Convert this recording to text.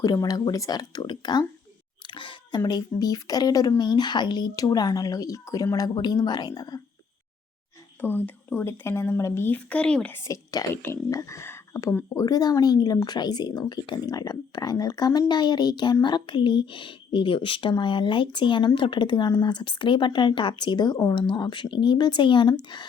കുരുമുളക് പൊടി ചേർത്ത് കൊടുക്കാം. നമ്മുടെ ബീഫ് കറിയുടെ ഒരു മെയിൻ ഹൈലൈറ്റ് കൂടാണല്ലോ ഈ കുരുമുളക് പൊടി എന്ന് പറയുന്നത്. അപ്പോൾ ഇതോടുകൂടി തന്നെ നമ്മുടെ ബീഫ് കറി ഇവിടെ സെറ്റായിട്ടുണ്ട്. അപ്പം ഒരു തവണയെങ്കിലും ട്രൈ ചെയ്ത് നോക്കിയിട്ട് നിങ്ങളുടെ അഭിപ്രായങ്ങൾ കമൻറ്റായി അറിയിക്കാൻ മറക്കല്ലേ. വീഡിയോ ഇഷ്ടമായാൽ ലൈക്ക് ചെയ്യാനും തൊട്ടടുത്ത് കാണുന്ന subscribe button tap ചെയ്ത് ഓൾ എന്ന ഓപ്ഷൻ ഇനേബിൾ ചെയ്യാനും.